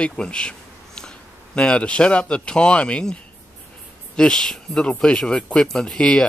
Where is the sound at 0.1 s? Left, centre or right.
Centre.